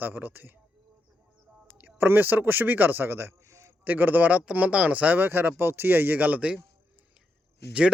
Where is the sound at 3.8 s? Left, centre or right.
Right.